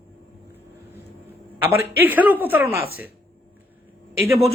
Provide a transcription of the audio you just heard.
আবার এখানেও প্রতারণা আছে। এই যে।